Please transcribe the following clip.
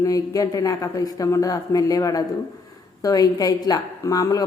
Egg అంటే నాకు అసలు ఇష్టం ఉండదు, ఆ స్మెల్లే పడదు. సో ఇంకా ఇట్లా మామూలుగా.